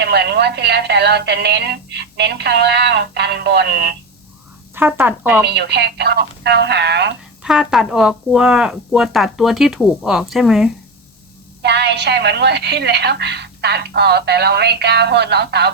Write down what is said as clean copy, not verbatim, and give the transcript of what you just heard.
จะเหมือนงวดที่แล้วแต่เราจะเน้นข้างล่างกันบน ถ้าตัดออก มันมีอยู่แค่เก้าหาง ถ้าตัดออกกลัวกลัวตัดตัวที่ถูกออกใช่ไหม ใช่ใช่เหมือนงวดที่แล้ว ตัดออกแต่เราไม่กล้าพูดน้องสาว